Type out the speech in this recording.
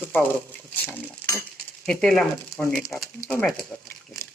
तुपाबरोबर खूप छान लागतो. हे तेलामध्ये फोडणी टाकून टोमॅटोचा भात केला.